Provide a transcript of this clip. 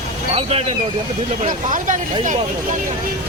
పాల ప్యాకెట్ ఒకటి ఎంత బిల్లు? పాల ప్యాకెట్.